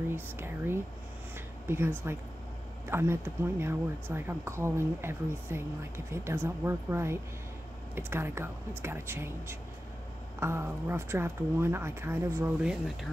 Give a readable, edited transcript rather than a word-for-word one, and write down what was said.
Scary because, like, I'm at the point now where it's like I'm calling everything. Like, if it doesn't work right, it's gotta go. It's gotta change. Rough draft 1, I kind of wrote it in the